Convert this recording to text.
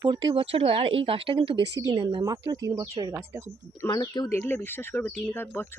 প্রতি বছর হয়। আর এই গাছটা কিন্তু বেশি দিনের নয়, মাত্র 3 বছরের গাছ। দেখো, মানে কেউ দেখলে বিশ্বাস করবে 3 বছর।